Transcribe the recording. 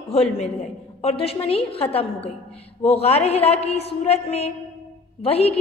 घुल मिल गए और दुश्मनी ख़त्म हो गई। वो गार हिरा की सूरत में वही की।